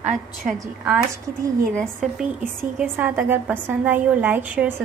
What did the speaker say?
अच्छा जी, आज की थी ये रेसिपी। इसी के साथ अगर पसंद आई हो लाइक शेयर।